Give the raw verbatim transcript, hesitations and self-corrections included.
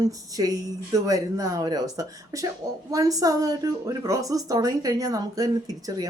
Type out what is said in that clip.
ചെയ്തു വരുന്ന ആ ഒരവസ്ഥ. പക്ഷെ വൺസ് അതൊരു ഒരു പ്രോസസ്സ് തുടങ്ങിക്കഴിഞ്ഞാൽ നമുക്ക് തന്നെ തിരിച്ചറിയാൻ.